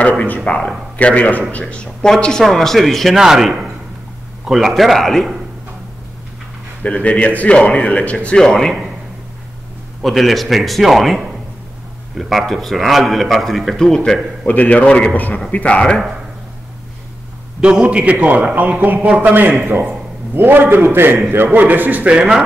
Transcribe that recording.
Principale, che arriva al successo. Poi ci sono una serie di scenari collaterali, delle deviazioni, delle eccezioni o delle estensioni, delle parti opzionali, delle parti ripetute o degli errori che possono capitare, dovuti che cosa? A un comportamento vuoi dell'utente o vuoi del sistema.